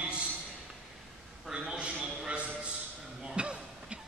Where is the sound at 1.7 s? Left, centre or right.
Centre.